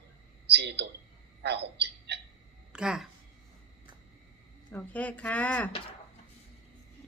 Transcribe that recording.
สี่ตัว 5 6 7 ค่ะ โอเคค่ะ